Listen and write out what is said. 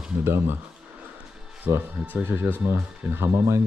Eine Dame. So, jetzt zeige ich euch erstmal den Hammermain.